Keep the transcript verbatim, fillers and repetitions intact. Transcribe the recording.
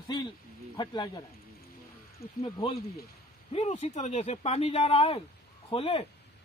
Seal fertiliser है, उसमें घोल दिए। फिर उसी तरह जैसे पानी जा रहा है, खोले।